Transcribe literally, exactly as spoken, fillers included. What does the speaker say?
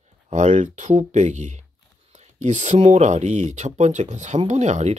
알투 빼기 이 small r이 첫 번째 건 삼분의 R이래.